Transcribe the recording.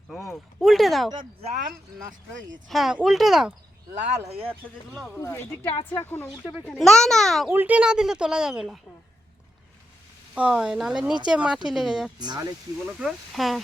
উল্টে দাও। জাম নষ্ট হয়ে গেছে। হ্যাঁ, উল্টে দাও। লাল হয়ে আছে যেগুলো, ওগুলো। এদিকটা আছে এখনো, উল্টে এখানে। না না, উল্টে না দিলে তোলা যাবে না। ওই নাহলে নিচে মাটি লেগে যাচ্ছে। নাহলে কি বলতো? হ্যাঁ।